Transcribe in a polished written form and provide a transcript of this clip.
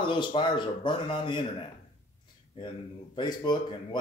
Of those fires are burning on the internet, in Facebook and what.